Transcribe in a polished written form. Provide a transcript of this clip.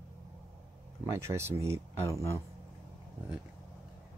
I might try some heat, I don't know. But.